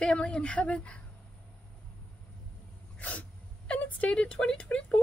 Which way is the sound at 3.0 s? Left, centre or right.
Left.